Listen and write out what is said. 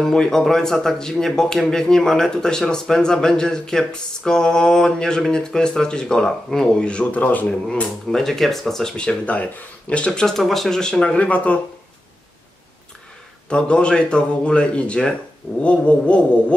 Mój obrońca tak dziwnie bokiem biegnie, Mane tutaj się rozpędza, będzie kiepsko, nie żeby nie tylko nie stracić gola. Mój rzut rożny, będzie kiepsko, coś mi się wydaje. Jeszcze przez to właśnie, że się nagrywa, to gorzej to w ogóle idzie. Wow.